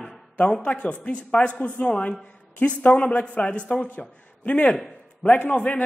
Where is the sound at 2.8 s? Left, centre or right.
Left.